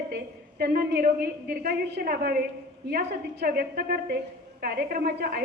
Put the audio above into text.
त्यांना निरोगी दीर्घायुष्य लाभावे या सदिच्छा व्यक्त करते. कार्यक्रमाच्या.